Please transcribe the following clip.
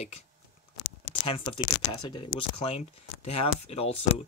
Like a tenth of the capacity that it was claimed to have. It also